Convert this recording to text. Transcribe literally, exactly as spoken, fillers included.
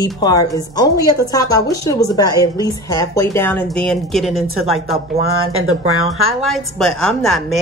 Part is only at the top. I wish it was about at least halfway down and then getting into like the blonde and the brown highlights, but I'm not mad.